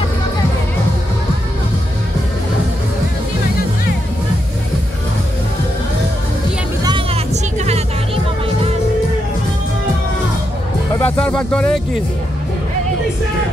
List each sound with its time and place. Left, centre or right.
7.5 s music: right
11.0 s speech: centre